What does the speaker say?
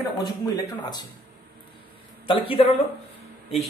অযুগ্ম ইলেকট্রন আছে। তাহলে কি দাঁড়ালো? এই